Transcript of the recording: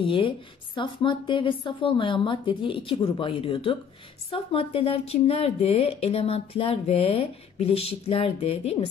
Saf madde ve saf olmayan madde diye iki gruba ayırıyorduk. Saf maddeler kimlerdi? Elementler ve bileşiklerdi, değil mi?